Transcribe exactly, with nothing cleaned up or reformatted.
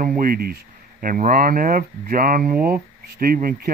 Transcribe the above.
Wheaties. And Ron F., John Wolf, Stephen K.